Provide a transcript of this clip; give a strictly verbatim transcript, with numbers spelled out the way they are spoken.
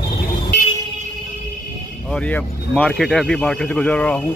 और ये मार्केट है, अभी मार्केट से गुजर रहा हूँ।